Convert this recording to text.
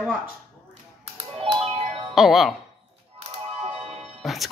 Watch. Oh, wow. That's